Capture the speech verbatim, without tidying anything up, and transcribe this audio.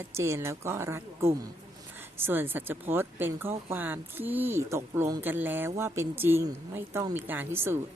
ดเจนแล้วก็รัดกุม ส่วนสัจพจน์เป็นข้อความที่ตกลงกันแล้วว่าเป็นจริง ไม่ต้องมีการพิสูจน์